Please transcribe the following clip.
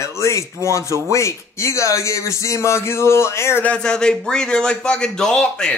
At least once a week. You gotta give your sea monkeys a little air. That's how they breathe. They're like fucking dolphins.